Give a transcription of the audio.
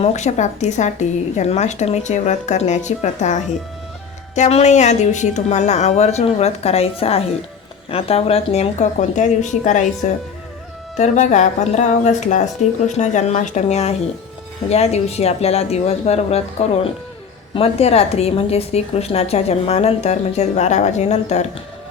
मोक्षप्राप्तीसाठी जन्माष्टमीचे व्रत करण्याची प्रथा आहे. त्यामुळे या दिवशी तुम्हाला आवर्जून व्रत करायचं आहे. आता व्रत नेमकं कोणत्या दिवशी करायचं? तर बघा, 15 ऑगस्टला श्रीकृष्ण जन्माष्टमी आहे. या दिवशी आपल्याला दिवसभर व्रत करून मध्यरात्री म्हणजे श्रीकृष्णाच्या जन्मानंतर म्हणजे 12 वाजेनंतर.